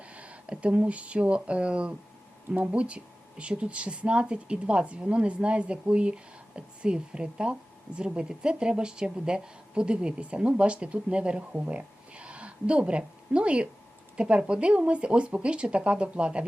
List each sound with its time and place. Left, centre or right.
0.0 s a woman's voice: right